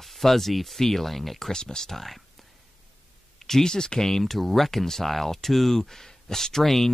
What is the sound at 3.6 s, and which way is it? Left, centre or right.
Speech, left.